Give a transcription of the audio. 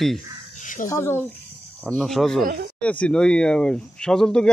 কি? সজল। ওর নাম সজল। ওই সজল তো।